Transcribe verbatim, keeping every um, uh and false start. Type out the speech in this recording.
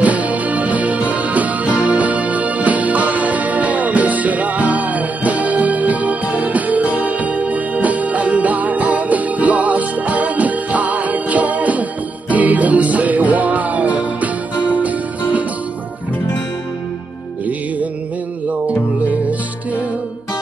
I am, said I, and I am lost, and I can't even say why. Leaving me lonely still.